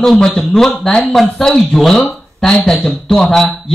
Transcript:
មនុស្សមួយចំនួនដែលមិនសូវយល់តែងតែជំទាស់ថា។